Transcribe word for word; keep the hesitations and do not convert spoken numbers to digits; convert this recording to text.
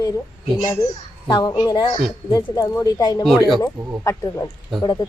വരും. പിന്നെ അത് ശവം ഇങ്ങനെ ഇത് വെച്ചിട്ട് അത് മൂടിയിട്ട് അതിന്റെ മുകളിലാണ് പട്ടിടുന്നത്. ഇവിടത്തെ.